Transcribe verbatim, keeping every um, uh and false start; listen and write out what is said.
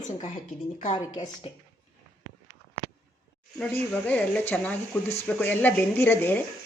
ಮೆಣಸಿನ್ಕಾಯಿ ಹಾಕಿದ್ದೀನಿ ಖಾರಕ್ಕೆ ಅಷ್ಟೇ. ನೋಡಿ, ಇವಾಗ ಎಲ್ಲ ಚೆನ್ನಾಗಿ ಕುದಿಸ್ಬೇಕು. ಎಲ್ಲ ಬೆಂದಿರೋದೇ.